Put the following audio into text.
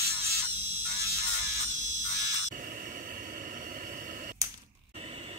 (no speech)